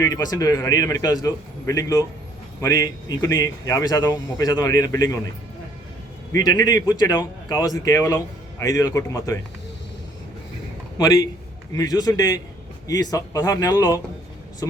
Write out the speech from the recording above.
80% ready అయిన medical కాలేజీలు బిల్డింగ్లు, మరి ఇంకొన్ని 50%, 30% రెడీ అయిన బిల్డింగ్లు ఉన్నాయి. వీటన్నిటిని పూర్తి చేయడం కావాల్సింది కేవలం 5,000 కోట్లు మాత్రమే. మరి మీరు చూస్తుంటే ఈ 16 నెలల్లో.